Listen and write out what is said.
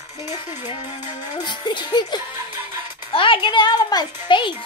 Think I should get one of those. Ah, get it out of my face!